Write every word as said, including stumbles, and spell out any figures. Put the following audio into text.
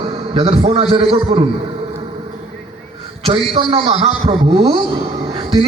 যাদের ফোন আছে রেকর্ড করুন। চৈতন্য মহাপ্রভু তিনি।